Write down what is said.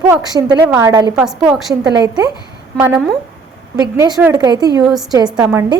అక్షింతలే వాడాలి. పసుపు అక్షింతలు అయితే మనము విఘ్నేశ్వరుడికి అయితే యూజ్ చేస్తామండి.